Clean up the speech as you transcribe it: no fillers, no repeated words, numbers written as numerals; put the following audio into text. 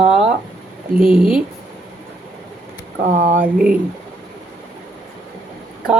லி காளி.